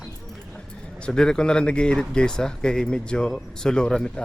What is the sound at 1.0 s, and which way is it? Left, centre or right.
Speech, centre.